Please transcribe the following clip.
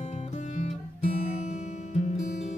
(no speech)